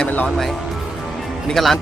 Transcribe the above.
มันร้อนไหม อันนี้ก็ร้าน